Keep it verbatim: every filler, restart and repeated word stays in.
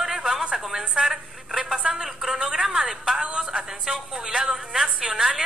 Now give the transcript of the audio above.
Vamos a comenzar repasando el cronograma de pagos. Atención, jubilados nacionales.